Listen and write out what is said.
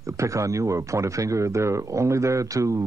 pick on you or point a finger. They're only there to